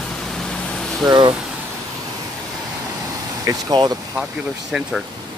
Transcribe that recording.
So it's called the Popular Center.